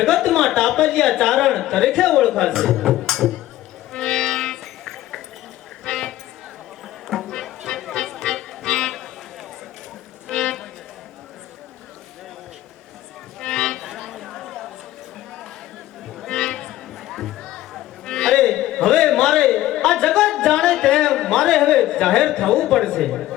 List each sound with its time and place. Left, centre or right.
0.0 s speech: centre
3.1 s music: centre
3.9 s music: centre
5.8 s run: centre
7.1 s music: centre
10.2 s music: centre
13.4 s a sound: centre
13.8 s a sound: centre
16.2 s music: centre